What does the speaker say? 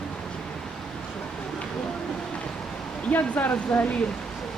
Як зараз взагалі?